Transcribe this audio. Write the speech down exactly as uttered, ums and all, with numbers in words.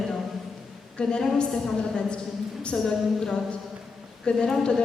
Generał Stefan Rodecki, pseudonim Grot, generał Tadeusz.